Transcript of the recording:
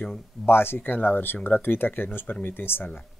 Básica, en la versión gratuita que nos permite instalar.